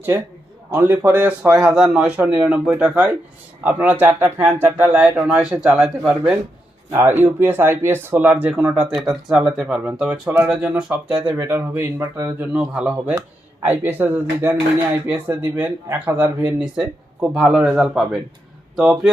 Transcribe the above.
Only ফরে 6999 টাকায় আপনারা চারটা ফ্যান, চারটা লাইট অনায়াসে চালাতে পারবেন। আর UPS, IPS, solar যে কোনোটাতে এটা চালাতে পারবেন। তবে সোলারের জন্য সবচাইতে বেটার হবে, ইনভার্টারের জন্য ভালো হবে। আইপিএসে যদি দেন, মিনি আইপিএসে দিবেন 1000 ভিএর নিচে, খুব ভালো রেজাল্ট পাবেন। তো প্রিয়।